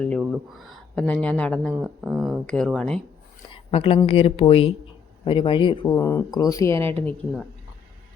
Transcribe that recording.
ഉള്ളൂ. അപ്പം ഞാൻ നടന്നങ്ങ് കയറുവാണേ. മക്കളങ്ങ് കയറിപ്പോയി. അവർ വഴി ക്രോസ് ചെയ്യാനായിട്ട് നിൽക്കുന്നതാണ്.